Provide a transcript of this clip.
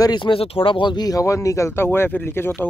अगर इसमें से थोड़ा बहुत भी हवा निकलता हुआ या फिर लीकेज होता हुआ।